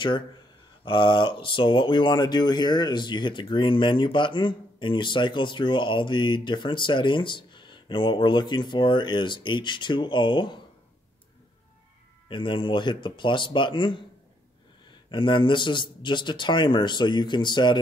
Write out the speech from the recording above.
So what we want to do here is you hit the green menu button and you cycle through all the different settings. And what we're looking for is H2O. And then we'll hit the plus button. And then this is just a timer, so you can set